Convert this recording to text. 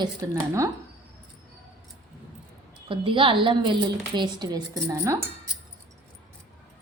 వేస్తున్నాను. కొద్దిగా అల్లం వెల్లుల్లి పేస్ట్ వేస్తున్నాను.